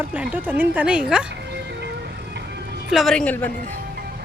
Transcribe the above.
Plant ತನ್ನಿಂತಾನೇ ಈಗ ಫ್ಲವರಿಂಗಲ್ಲಿ ಬಂದಿದೆ.